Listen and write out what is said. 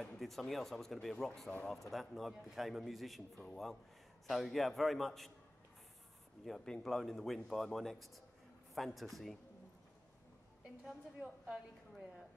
And did something else. I was going to be a rock star after that, and I became a musician for a while. So yeah, very much, being blown in the wind by my next fantasy. In terms of your early career,